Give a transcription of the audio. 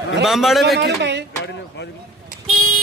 इमामबाड़े में।